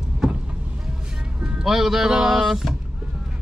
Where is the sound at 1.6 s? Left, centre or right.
Centre.